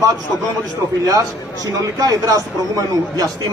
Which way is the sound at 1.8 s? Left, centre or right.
Right.